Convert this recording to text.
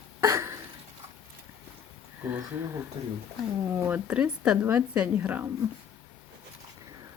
Положи його в тарілку. О, 320 грам.